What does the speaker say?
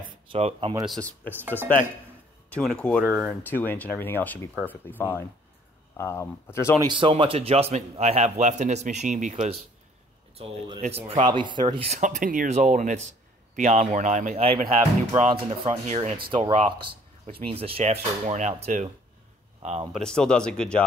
So I'm going to suspect 2 1/4 and 2 inch and everything else should be perfectly fine. But there's only so much adjustment I have left in this machine because it's old and it's probably 30 something years old and it's beyond worn out. I mean, I even have new bronze in the front here and it still rocks, which means the shafts are worn out too. But it still does a good job.